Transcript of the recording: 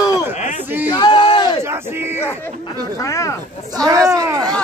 80, 85 هلو ٺاهيان.